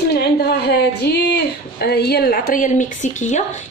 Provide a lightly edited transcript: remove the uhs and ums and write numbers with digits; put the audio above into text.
من عندها هذه هي العطريه المكسيكيه.